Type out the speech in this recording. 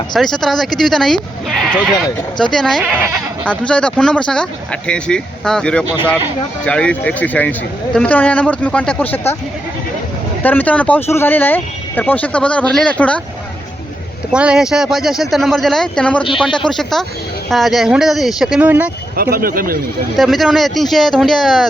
17,500. किती विता नाही? चौथ्या नाही. चौथ्या नाही. हा, तुमचा एकदा फोन नंबर सांगा. 88 059 40 186. तर मित्रांनो, या नंबरवर तुम्ही कॉन्टॅक्ट करू शकता. तर मित्रांनो, पाऊस सुरू झालेला आहे. तर पाहू शकता, बाजार भरलेला आहे थोडा. तर कोणाला हे शेळ्या पाहिजे असेल तर नंबर दिला आहे, त्या नंबरवर तुम्ही कॉन्टॅक्ट करू शकता. त्या हुंड्या कमी होईल ना? कमी कमी. तर मित्रांनो, या 300 आहेत हुंड्या.